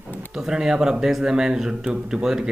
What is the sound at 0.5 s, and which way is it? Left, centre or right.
Speech, centre.